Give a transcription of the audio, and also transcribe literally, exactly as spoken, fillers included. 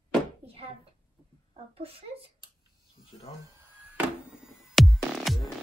We have our pushers. Switch it on.